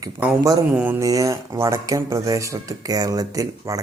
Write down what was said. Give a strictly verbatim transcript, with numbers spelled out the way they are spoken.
November മൂന്നിന് വടക്കൻ പ്രദേശത്ത് കേരളത്തിൽ.